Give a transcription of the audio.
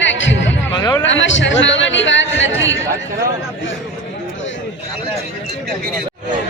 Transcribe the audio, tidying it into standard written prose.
નાખ્યું. આમાં શરમાવાની વાત નથી.